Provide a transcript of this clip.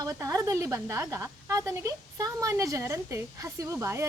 ಅವತಾರದಲ್ಲಿ ಬಂದಾಗ ಆತನಿಗೆ ಸಾಮಾನ್ಯ ಜನರಂತೆ ಹಸಿವು ಬಾಯ.